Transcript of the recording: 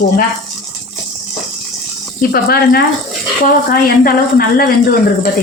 இப்போ பாருங்க, கோவக்காய் எந்த அளவுக்கு நல்லா வெந்து வந்திருக்கு.